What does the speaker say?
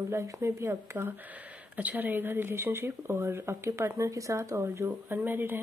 Life में भी आपका अच्छा रहेगा रिलेशनशिप और आपके पार्टनर के साथ, और जो अनमैरिड हैं।